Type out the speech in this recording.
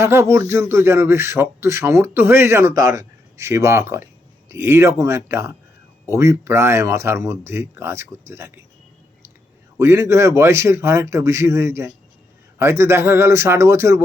থাকা পর্যন্ত যেন বেশ শক্ত সামর্থ্য হয়ে যেন তার সেবা করে, এইরকম একটা অভিপ্রায় মাথার মধ্যে কাজ করতে থাকে। ওই জন্য কী হয়, বয়সের ফারাকটা বেশি হয়ে যায়। হয়তো দেখা গেল 60 বছর।